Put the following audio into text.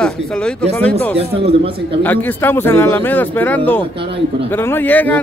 Saluditos, saluditos. Ya están los demás en camino. Aquí estamos en la Alameda esperando, pero no llegan.